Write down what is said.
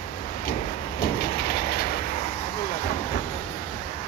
(no speech)